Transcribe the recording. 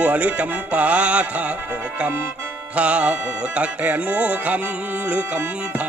หรือจำปาท้าวกำ ท้าวตั๊กแตนหมูคำหรือกำพ